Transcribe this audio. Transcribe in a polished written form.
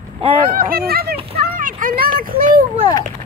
Look, another sign, another clue.